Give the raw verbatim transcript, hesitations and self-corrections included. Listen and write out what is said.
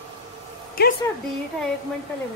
कैसा ढीठ है, एक मिनट पहले।